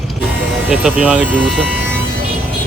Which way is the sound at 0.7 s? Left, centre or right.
Centre.